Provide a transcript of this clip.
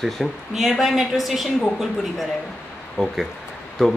Station? Near by metro station Gokulpuri का रहेगा। Okay, तो।